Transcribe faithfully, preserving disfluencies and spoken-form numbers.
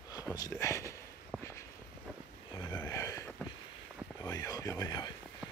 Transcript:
マジで。やばいやばいやばいよ、やばいやばい。